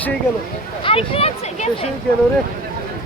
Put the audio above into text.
শেষ হয়ে গেল, শেষ হয়ে গেল রে।